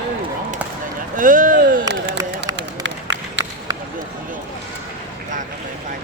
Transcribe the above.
เอาอย่างนั้น เออ ได้แล้วครับผม ต้องโยก ต้องโยก ลากเข้าไปไป